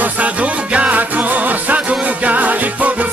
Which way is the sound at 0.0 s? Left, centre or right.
Right.